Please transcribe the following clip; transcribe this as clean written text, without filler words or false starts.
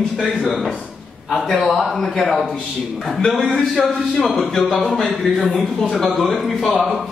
23 anos. Até lá, como é que era a autoestima? Não existia autoestima, porque eu estava numa igreja muito conservadora que me falava.